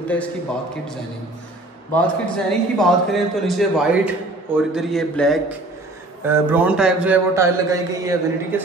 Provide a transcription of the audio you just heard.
है इसकी बाथ की डिज़ाइनिंग। बाथ की डिज़ाइनिंग की बात करें तो नीचे वाइट और इधर ये black brown type जो है वो टाइल लगाई गई है। वैनिटी के।